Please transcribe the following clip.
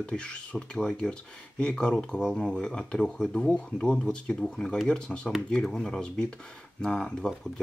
2600 кГц и коротковолновый от 3,2 до 22 МГц. На самом деле он разбит на два.